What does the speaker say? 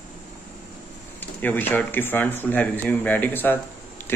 ये होगी शर्ट की front full heavy किस्म एम्ब्रॉयडरी के साथ।